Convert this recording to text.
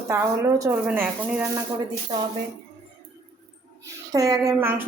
তাহলেও চলবে না, এখনই রান্না করে দিতে হবে। তাই আগে মাংস।